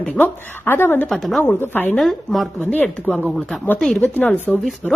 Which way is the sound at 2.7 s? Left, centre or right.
Left.